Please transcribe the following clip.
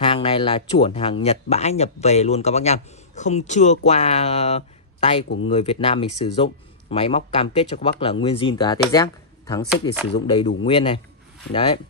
Hàng này là chuẩn hàng Nhật bãi nhập về luôn các bác nha. Không chưa qua tay của người Việt Nam mình sử dụng. Máy móc cam kết cho các bác là nguyên zin từ ATZ. Thắng xích thì sử dụng đầy đủ nguyên này. Đấy.